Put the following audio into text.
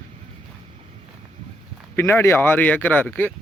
பின்னாடி 6 ஏக்கரா இருக்குது.